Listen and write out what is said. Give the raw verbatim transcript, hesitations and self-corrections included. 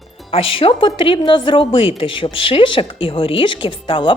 А що потрібно зробити, щоб шишок і горішків стало